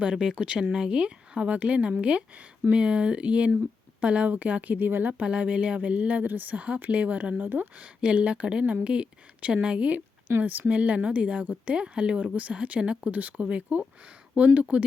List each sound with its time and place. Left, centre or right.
0.0 s speech: centre; by 4.9 s right
4.9 s speech: right
5.1 s speech: right
8.0 s speech: right
10.4 s speech: right
11.8 s speech: centre